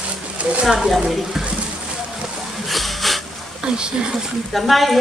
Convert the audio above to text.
ʻo Saami ʻAmelika. Tamai.